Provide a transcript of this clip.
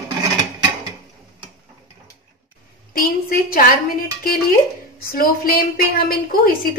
3 से 4 मिनट के लिए स्लो फ्लेम पे हम इनको इसी